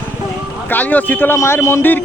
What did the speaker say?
কালী ও শীতলা মায়ের মন্দির।